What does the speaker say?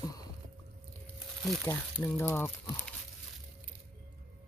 นี่จ้ะหนึ่งดอก